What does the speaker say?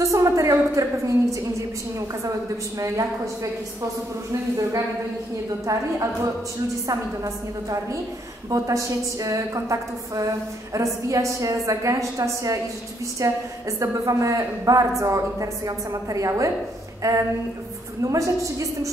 To są materiały, które pewnie nigdzie indziej by się nie ukazały, gdybyśmy jakoś w jakiś sposób różnymi drogami do nich nie dotarli, albo ci ludzie sami do nas nie dotarli, bo ta sieć kontaktów rozwija się, zagęszcza się i rzeczywiście zdobywamy bardzo interesujące materiały. W numerze 36.